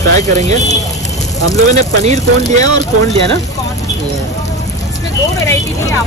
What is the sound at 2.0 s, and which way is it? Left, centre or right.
Speech, centre.